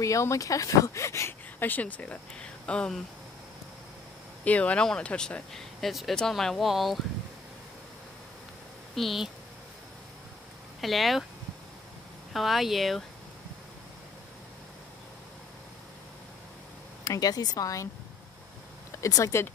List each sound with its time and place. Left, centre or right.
0.0 s speech: left
1.6 s speech: left
4.5 s speech: centre
8.9 s speech: centre
10.8 s speech: centre
12.3 s speech: centre
17.0 s speech: left
18.9 s speech: left